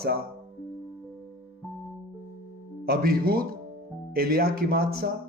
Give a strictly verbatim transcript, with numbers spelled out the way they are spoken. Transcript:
अबिहूद एलियाकिमाचा.